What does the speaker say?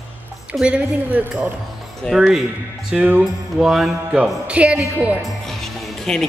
Wait, let me think of what it's called. 3, 2, 1, go. Candy corn. Candy.